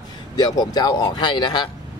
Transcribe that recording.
เดี๋ยวผมจะเอาออกให้นะฮะ